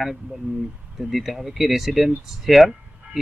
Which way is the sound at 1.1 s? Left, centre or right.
Centre.